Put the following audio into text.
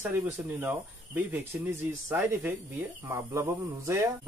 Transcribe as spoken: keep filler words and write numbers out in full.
सारि बोसोरनि उनाव बै भेक्सिननि जि साइड इफेक्ट बियो माब्लाबाबो नुजाया।